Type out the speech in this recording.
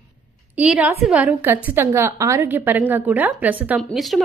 ఈ రాశి వారు ఖచ్చితంగా ఆరోగ్యపరంగా కూడా ప్రస్తుతం మిశ్రమ